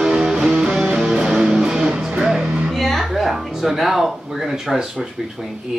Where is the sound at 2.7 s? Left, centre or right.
Centre.